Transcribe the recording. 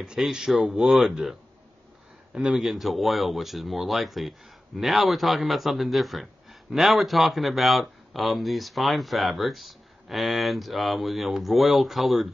Acacia wood. And then we get into oil, which is more likely. Now we're talking about something different. Now we're talking about these fine fabrics and royal colored.